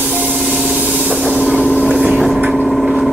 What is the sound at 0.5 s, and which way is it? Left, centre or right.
Spray, centre.